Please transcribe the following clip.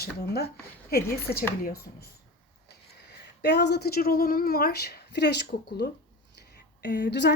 Karşılığında hediye seçebiliyorsunuz. Beyazlatıcı rolonum var. Fresh kokulu. Düzenli.